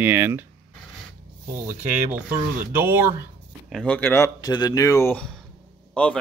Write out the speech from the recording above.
End. Pull the cable through the door and hook it up to the new oven.